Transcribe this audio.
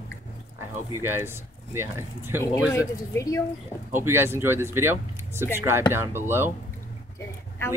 I hope you guys, yeah, what was it? This video. Hope you guys enjoyed this video. Subscribe down below.